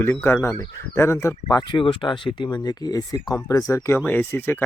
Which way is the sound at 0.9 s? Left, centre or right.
Left.